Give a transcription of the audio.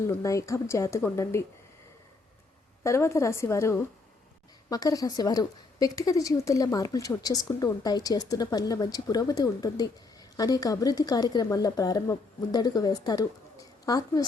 ఉన్నాయి కాబట్టి జాగ్రత్తగా ఉండండి. తర్వాత రాశివారు మకర రాశివారు. వ్యక్తిగత జీవితంలో మార్పులు చోటు చేసుకుంటూ ఉంటాయి. చేస్తున్న పనుల మంచి పురోగతి ఉంటుంది. అనేక అభివృద్ధి కార్యక్రమాల్లో ప్రారంభం ముందడుగు వేస్తారు. ఆత్మవిశ్వాసం.